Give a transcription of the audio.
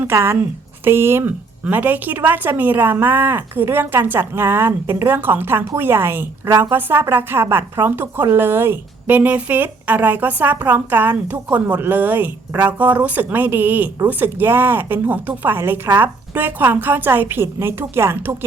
กัน ฟิล์มไม่ได้คิดว่าจะมีดราม่าคือเรื่องการจัดงานเป็นเรื่องของทางผู้ใหญ่ เราก็ทราบราคาบัตรพร้อมทุกคนเลย benefit อะไรก็ทราบพร้อมกันทุกคนหมดเลย เราก็รู้สึกไม่ดี รู้สึกแย่เป็นห่วงทุกฝ่ายเลยครับ ด้วยความเข้าใจผิดในทุกอย่างทุก